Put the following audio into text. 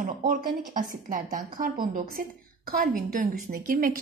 Organik asitlerden karbondioksit Calvin döngüsüne girmek.